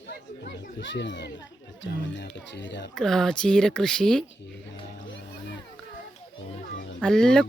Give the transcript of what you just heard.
കൃഷിയാണ് പച്ചമഞ്ഞ ചീര. ചീര കൃഷി. ചീര, നല്ല.